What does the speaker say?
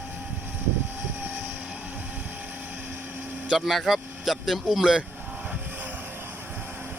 จัดหนักครับ จัดเต็มอุ้มเลย